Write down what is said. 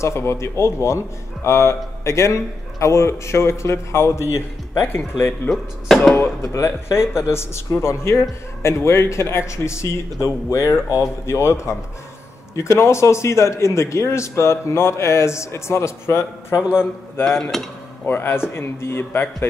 Stuff about the old one. Again, I will show a clip how the backing plate looked. So the plate that is screwed on here and where you can actually see the wear of the oil pump. You can also see that in the gears, but it's not as prevalent than or as in the back plate.